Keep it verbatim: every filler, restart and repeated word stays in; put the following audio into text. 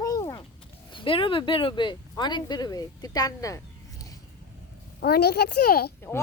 বেরোবে বেরোবে, অনেক বেরোবে, তুই টান না। অনেক আছে।